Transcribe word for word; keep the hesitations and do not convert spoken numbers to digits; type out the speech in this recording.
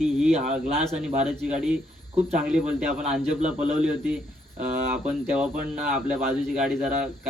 ही हा ग्लास आणि भारतची गाडी खूप चांगली बोलते. आपण अंजपला पलवली होती अं, आपण तेव्हा पण आपल्या बाजूची गाडी जरा.